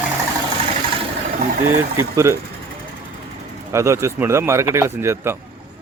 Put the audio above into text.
இது டிப்பரு, அதுவும் அட்ஜஸ்ட்மெண்ட் தான், மரக்கட்டையில் செஞ்சது தான்.